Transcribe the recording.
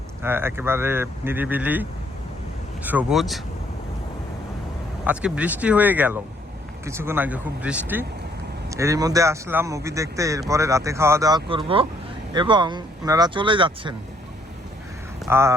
একেবারে নিরিবিলি সবুজ। আজকে বৃষ্টি হয়ে গেল কিছুক্ষণ আগে, খুব বৃষ্টি। এরই মধ্যে আসলাম মুভি দেখতে, এরপরে রাতে খাওয়া দাওয়া করব এবং ওনারা চলে যাচ্ছেন।